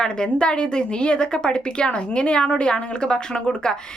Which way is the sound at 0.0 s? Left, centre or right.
Centre.